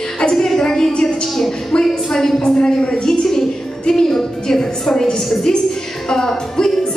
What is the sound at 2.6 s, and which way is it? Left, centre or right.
Speech, left.